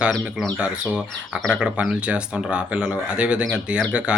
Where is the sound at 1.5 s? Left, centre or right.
Right.